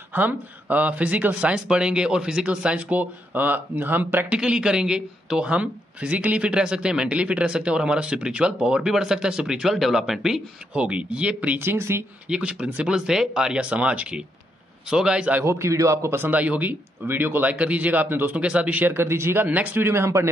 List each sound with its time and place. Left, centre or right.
0.1 s speech: right
4.3 s speech: centre
10.7 s speech: right
11.5 s speech: right
12.3 s speech: right
12.9 s speech: centre
13.7 s speech: right
15.4 s a man's voice: right
16.2 s speech: right
17.6 s speech: right
19.0 s speech: right
19.4 s speech: right
19.8 s speech: right